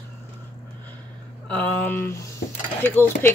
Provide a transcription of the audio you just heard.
Pickles,